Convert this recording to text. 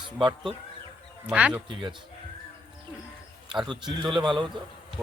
বাড়তো, বাকি সব ঠিক আছে। আর একটু চিল্ড হলে ভালো হতো।